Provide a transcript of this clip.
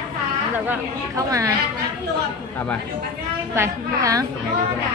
แล้วเราก็เข้ามา เอามา ไปนะคะ ตรงไหนดีตรงไหน